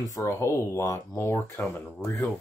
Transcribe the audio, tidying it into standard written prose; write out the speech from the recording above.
For a whole lot more coming real,